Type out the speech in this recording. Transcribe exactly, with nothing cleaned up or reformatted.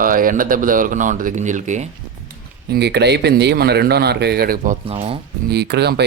ఎండ దెబ్బ తగలకుండా ఉంటుంది గింజలకి. ఇంక ఇక్కడ అయిపోయింది. మన రెండో నారకాయ కాడికి పోతున్నాము. ఇంక ఇక్కడ.